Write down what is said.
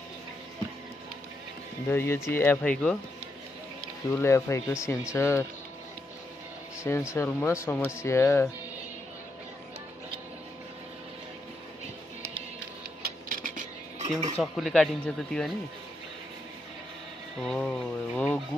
र यो चाहिँ एफआईको फ्युल एफआईको सेन्सरमा समस्या। तिम्रो चक्कुले काटिन्छ त त्यो अनि हो।